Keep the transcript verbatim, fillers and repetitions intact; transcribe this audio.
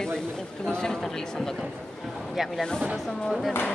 ¿Qué función están realizando acá? Ya, mira, nosotros somos del